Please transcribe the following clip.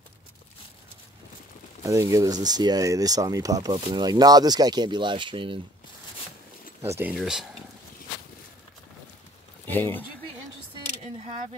I think it was the CIA. They saw me pop up and they're like, nah, this guy can't be live streaming. That's dangerous. Hey, would you be interested in having